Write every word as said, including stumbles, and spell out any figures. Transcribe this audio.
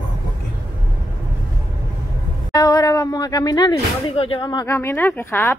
Ahora vamos a caminar, y no digo yo vamos a caminar, que ja.